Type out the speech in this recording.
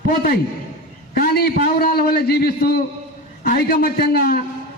పోతాయి. కానీ పావురాల వల్ల జీవిస్తూ ఐకమత్యంగా.